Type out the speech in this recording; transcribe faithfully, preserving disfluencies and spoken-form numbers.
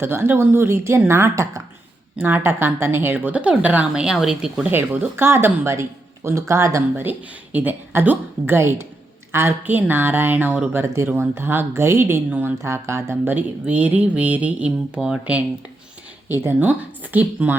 ಅಂದರೆ ಒಂದು ರೀತಿಯ ನಾಟಕ, ನಾಟಕ ಅಂತಲೇ ಹೇಳ್ಬೋದು ಅಥವಾ ಡ್ರಾಮಾ ಯಾವ ರೀತಿ ಕೂಡ ಹೇಳ್ಬೋದು. ಕಾದಂಬರಿ, ಒಂದು ಕಾದಂಬರಿ ಇದೆ, ಅದು guide. R K Narayana ಅವರು ಬರೆದಿರುವಂತಹ ಗೈಡ್ ಎನ್ನುವಂತಹ ಕಾದಂಬರಿ very very important. ಇದನ್ನು ಸ್ಕಿಪ್ ಮಾಡಿ.